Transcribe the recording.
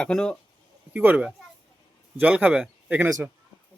এখনো কি করবে? জল খাবে? এখানে এসো।